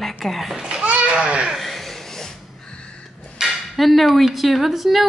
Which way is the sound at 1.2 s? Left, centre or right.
Right.